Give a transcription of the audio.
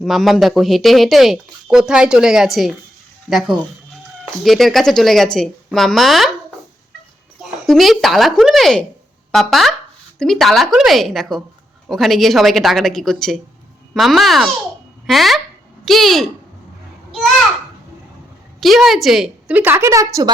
মাম্মাম দেখো হেঁটে হেঁটে কোথায় চলে গেছে, দেখো গেটের কাছে চলে গেছে। মাম্মা তুমি এই তালা খুলবে? পাপা তুমি তালা খুলবে? দেখো ওখানে গিয়ে সবাইকে ডাকাডাকি করছে। মাম্মা হ্যাঁ কি কি হয়েছে? তুমি কাকে ডাকছো?